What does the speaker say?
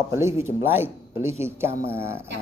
ប៉ូលីសវាចម្លែកប៉ូលីសគេចាំ។